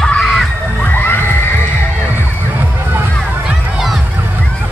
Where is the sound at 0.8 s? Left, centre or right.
Left.